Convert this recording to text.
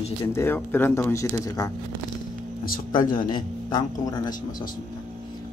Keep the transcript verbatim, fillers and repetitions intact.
온실인데요. 베란다 온실에 제가 석 달 전에 땅콩을 하나 심었었습니다.